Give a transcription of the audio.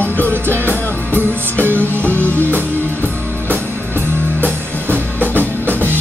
Go to town, boot scoot boogie.